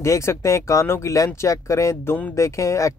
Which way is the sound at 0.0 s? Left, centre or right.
Left.